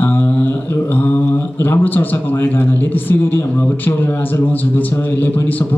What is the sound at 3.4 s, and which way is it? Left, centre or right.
Speech, left.